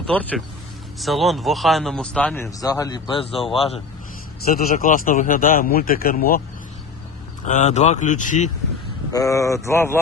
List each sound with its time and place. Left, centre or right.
0.1 s speech: centre
4.4 s speech: left
7.4 s speech: left
9.1 s speech: centre